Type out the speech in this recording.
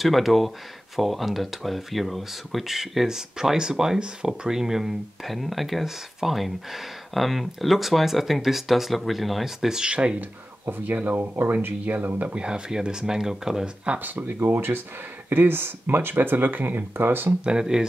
To my door for under 12 euros, which is price-wise for premium pen, I guess, fine. Looks-wise, I think this does look really nice. This shade of yellow, orangey yellow that we have here, this mango color is absolutely gorgeous. It is much better looking in person than it is.